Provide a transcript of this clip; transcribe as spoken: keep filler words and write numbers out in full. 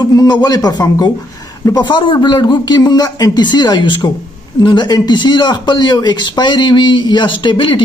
مونږ ولې perform کوو؟ نو په forward blood group کې مونږ antisera use کوو. نو د antisera خپل یو expiry وي یا stability.